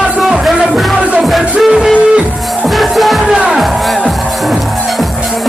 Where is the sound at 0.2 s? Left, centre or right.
Centre.